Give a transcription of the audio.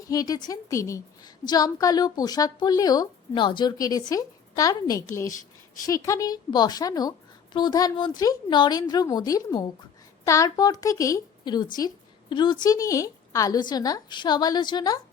হেঁটেছেন তিনি। জমকালো পোশাক পরলেও নজর কেড়েছে তার নেকলেস, সেখানে বসানো প্রধানমন্ত্রী নরেন্দ্র মোদীর মুখ। তারপর থেকেই রুচির রুচি নিয়ে আলোচনা সমালোচনা।